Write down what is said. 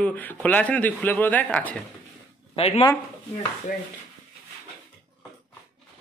খোলা আছে না, তুই খুলে পরে দেখ আছে। Right mom? Yes, right.